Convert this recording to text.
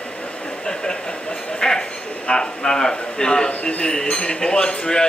啊，那谢谢，谢谢你。我主要。